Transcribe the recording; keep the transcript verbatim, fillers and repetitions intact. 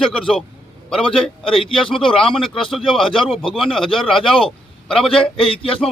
કરશો, બરાબર છે? અરે, ઇતિહાસમાં તો રામ અને કૃષ્ણ જેવા હજારો ભગવાન, હજાર રાજાઓ, બરાબર છે, એ ઇતિહાસમાં.